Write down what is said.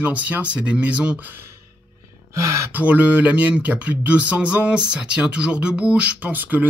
L'ancien, c'est des maisons. Pour la mienne qui a plus de 200 ans, ça tient toujours debout. Je pense que le